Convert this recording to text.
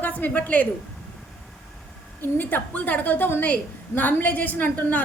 అవకాశం ఇవ్వట్లేదు. ఇన్ని తప్పులు తడకలతో ఉన్నాయి. నార్మలైజేషన్ అంటున్నారు.